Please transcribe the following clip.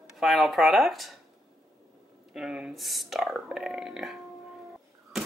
Final product. I'm starving.